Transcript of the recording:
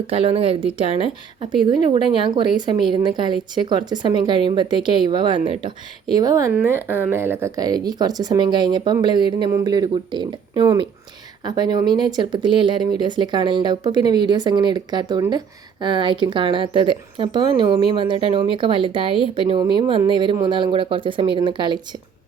കൊടുക്കാമല്ലോ എന്ന് കരുതിയിട്ടാണ്. അപ്പോൾ ഇതിന്റെ കൂടെ ഞാൻ കുറേ സമയം ഇരുന്ന് കളിച്ച് കുറച്ച് സമയം കഴിയുമ്പോഴത്തേക്ക് ഇവ വന്നു കേട്ടോ. ഇവ വന്ന് മേലൊക്കെ കഴുകി കുറച്ച് സമയം കഴിഞ്ഞപ്പം നമ്മളെ വീടിന്റെ മുമ്പിലൊരു കുട്ടിയുണ്ട്, നോമി. അപ്പോൾ നോമീനെ ചെറുപ്പത്തിലേ എല്ലാവരും വീഡിയോസിൽ കാണലുണ്ടാവും. ഇപ്പോൾ പിന്നെ വീഡിയോസ് അങ്ങനെ എടുക്കാത്തതുകൊണ്ട് ആയിരിക്കും കാണാത്തത്. അപ്പോൾ നോമിയും വന്നിട്ട്, നോമിയൊക്കെ വലുതായി. അപ്പോൾ നോമിയും വന്ന് ഇവർ മൂന്നാളും കൂടെ കുറച്ച് സമയം ഇരുന്ന് കളിച്ച്.